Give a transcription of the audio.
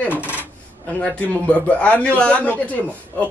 Timo. Ang'atimo baba. Ani wano. Timo.